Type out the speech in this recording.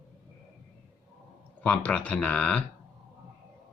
ความปรารถนา